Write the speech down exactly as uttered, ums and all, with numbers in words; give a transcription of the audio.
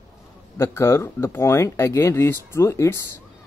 The curve, the point again reach to its.